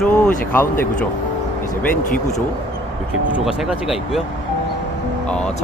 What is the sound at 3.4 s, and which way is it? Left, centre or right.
Speech, centre.